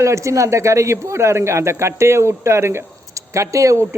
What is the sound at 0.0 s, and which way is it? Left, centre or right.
A man's voice, right.